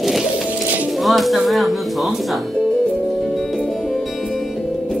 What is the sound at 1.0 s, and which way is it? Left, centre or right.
Speech, centre.